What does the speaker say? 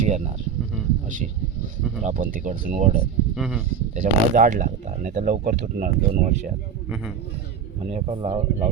येणार अशी, आपण तिकडसून ओढत, त्याच्यामुळे जाड लागतात, नाही तर लवकर तुटणार 2 वर्षात. म्हणून एका लाव.